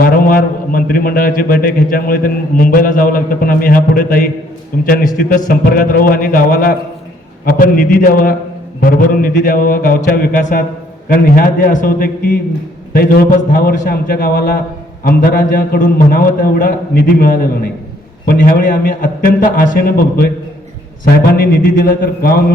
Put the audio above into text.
वारंवार मंत्रिमंडळाची बैठक ह्याच्यामुळे ते मुंबईला जावं लागतं, पण आम्ही ह्या पुढे ताई तुमच्या निश्चितच संपर्कात राहू आणि गावाला आपण निधी द्यावा, भरभरून निधी द्यावा गावच्या विकासात. कारण ह्या जे असं होतं की ताई जवळपास 10 वर्ष आमच्या गावाला आमदारांच्याकडून म्हणावं तेवढा निधी मिळालेला नाही, पण ह्यावेळी आम्ही अत्यंत आशेने बघतोय, साहेबांनी निधी दिला तर गाव.